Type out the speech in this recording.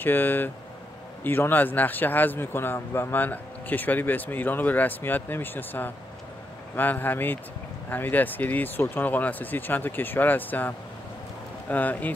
که ایران رو از نقشه حذف می‌کنم و من کشوری به اسم ایران رو به رسمیت نمی‌شناسم. من حمید عسگری، سلطان قانون اساسی چند تا کشور هستم. این.